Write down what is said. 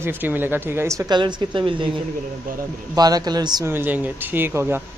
50 मिलेगा, ठीक है। इस पे कलर्स कितने मिल जाएंगे? 12 कलर्स में मिल जाएंगे, ठीक हो गया।